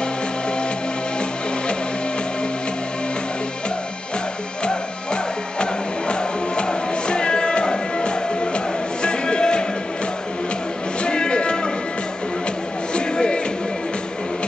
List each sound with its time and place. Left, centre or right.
4.6 s music: left
11.1 s music: left
12.9 s music: left